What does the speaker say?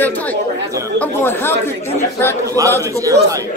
Airtight. I'm going, how could any practical, logical person?